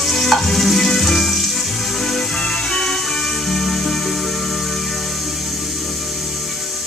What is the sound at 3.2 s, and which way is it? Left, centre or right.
Music, centre.